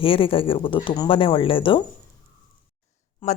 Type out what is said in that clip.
ಹೇರಿಗಾಗಿರ್ಬೋದು ತುಂಬಾ ಒಳ್ಳೆಯದು.